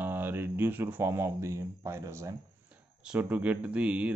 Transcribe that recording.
reduced form of the pyrazine. So to get the